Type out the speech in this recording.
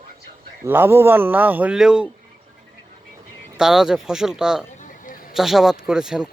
লাভবান না হলেও তারা যে ফসলটা চাষাবাদ করেছেন।